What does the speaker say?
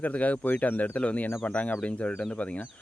பார்க்கறதுக்காக போயிட்டு அந்த இடத்துல வந்து என்ன பண்ணுறாங்க அப்படின்னு சொல்லிட்டு வந்து பார்த்தீங்கன்னா,